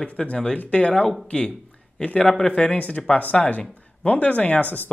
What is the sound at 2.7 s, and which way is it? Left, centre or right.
Speech, left.